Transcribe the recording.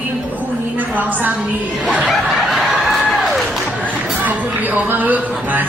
คู่นี้นักร้องสร้างหนี้ ขอบคุณวีโอมากลูก มา